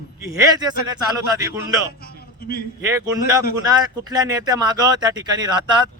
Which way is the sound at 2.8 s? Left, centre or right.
Centre.